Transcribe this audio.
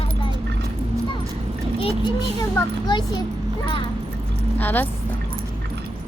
예진이도 먹고 싶다. 알았어.